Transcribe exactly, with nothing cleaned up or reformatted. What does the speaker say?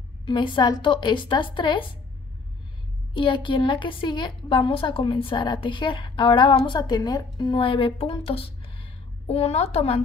Me salto estas tres y aquí en la que sigue vamos a comenzar a tejer. Ahora vamos a tener nueve puntos. Uno tomando